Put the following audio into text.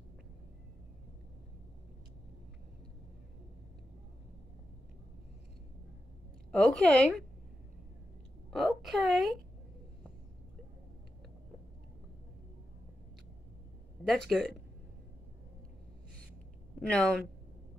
Okay. Okay. That's good. No.